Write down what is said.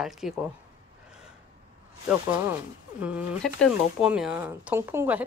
잘 끼고 조금 햇볕 못 보면 통풍과.